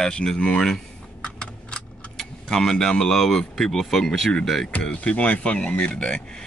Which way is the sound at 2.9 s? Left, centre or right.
Centre.